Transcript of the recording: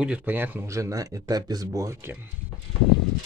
Будет понятно уже на этапе сборки.